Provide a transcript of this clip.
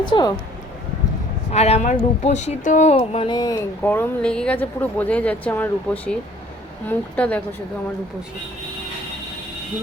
আর আমার রূপসী তো মানে গরম লেগে গেছে, পুরো বোঝাই যাচ্ছে আমার রূপসীর মুখটা দেখো শুধু আমার রূপসী।